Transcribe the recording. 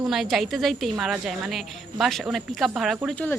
উনায় যাইতে যাইতেই মারা যায়, মানে বাসা ওনার পিক আপ ভাড়া করে চলে।